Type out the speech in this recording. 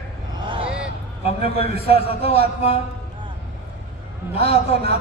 તમને કોઈ વિશ્વાસ હતો વાતમાં? ના હતો, ના.